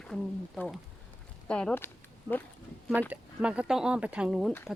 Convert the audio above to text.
คุณโต แต่รถ มันก็ต้องอ้อมไปทางนู้นพอ